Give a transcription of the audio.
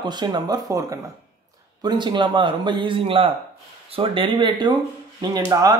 Question number 4 கண்ணா. புரிஞ்சுங்களாமா? ரொம்ப ஈஸிங்களா? So derivative நீங்கள் இந்த ஆர்.